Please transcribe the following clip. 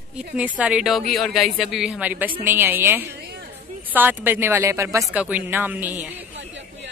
इतने सारे डॉगी। और गाइस अभी भी हमारी बस नहीं आई है, 7 बजने वाले हैं पर बस का कोई नाम नहीं है।